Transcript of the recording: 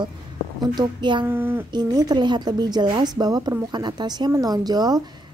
Untuk yang ini terlihat lebih jelas bahwa permukaan atasnya menonjol.